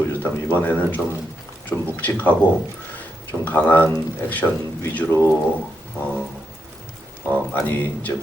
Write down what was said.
보여줬다면 이번에는 좀 묵직하고 좀 강한 액션 위주로 많이 이제.